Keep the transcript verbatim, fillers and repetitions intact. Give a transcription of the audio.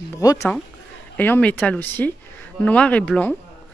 Rotin et en métal aussi, noir et blanc.